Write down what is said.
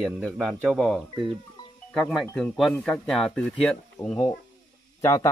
Được đàn trâu bò từ các mạnh thường quân, các nhà từ thiện ủng hộ trao tặng.